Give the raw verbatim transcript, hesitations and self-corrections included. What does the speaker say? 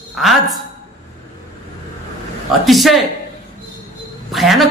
आज अतिशय भयानक.